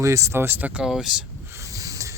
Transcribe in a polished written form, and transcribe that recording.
Листа ось така ось.